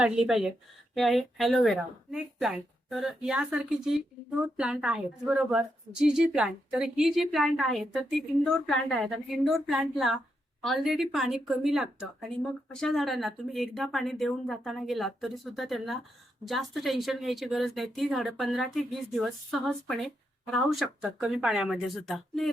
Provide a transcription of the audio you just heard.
काढली पाहिजे. हे आहे aloe vera, snake plant. तर यासारखी जी इंडोर प्लांट आहे, त्याचबरोबर जी जी प्लांट, तर ही जी प्लांट आहे तर ती इंडोर प्लांट आहेत आणि इंडोर प्लांटला ऑलरेडी पाणी कमी लागतं आणि मग अशा झाडांना तुम्ही एकदा पाणी देऊन जाताना गेलात तरी सुद्धा त्यांना जास्त टेन्शन घ्यायची गरज नाही. ती झाडं 15 ते 20 दिवस सहजपणे राहू शकतात कमी पाण्यामध्ये सुद्धा. नाही.